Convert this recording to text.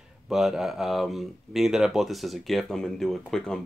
But being that I bought this as a gift, I'm going to do a quick unboxing.